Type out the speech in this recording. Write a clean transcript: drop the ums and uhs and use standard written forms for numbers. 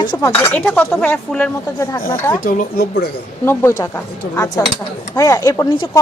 150। এটা কত ভাইয়া ফুলের মতো যে ঢাকনাটা? এটা হলো 90 টাকা। 90 টাকা। আচ্ছা আচ্ছা ভাইয়া, এরপর নিচে।